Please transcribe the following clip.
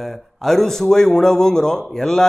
அறுசுவை உணவுங்கிறோம். எல்லா.